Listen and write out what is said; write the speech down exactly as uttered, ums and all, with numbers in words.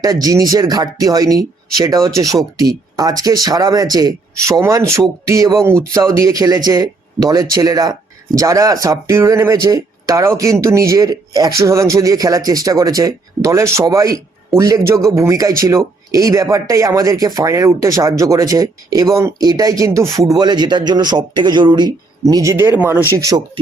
একটা জিনিসের ঘাটতি হয়নি, সেটা হচ্ছে শক্তি। আজকে সারা ম্যাচে সমান শক্তি এবং উৎসাহ দিয়ে খেলেছে দলের ছেলেরা। যারা সাবস্টিটিউটে নেমেছে তারাও কিন্তু নিজের একশো শতাংশ দিয়ে খেলার চেষ্টা করেছে। দলের সবাই উল্লেখযোগ্য ভূমিকায় ছিল। এই ব্যাপারটাই আমাদেরকে ফাইনালে উঠতে সাহায্য করেছে এবং এটাই কিন্তু ফুটবলে জেতার জন্য সবথেকে জরুরি, নিজেদের মানসিক শক্তি।